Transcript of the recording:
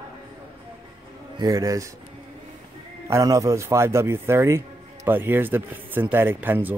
Here it is. I don't know if it was 5W30, but here's the synthetic Pennzoil.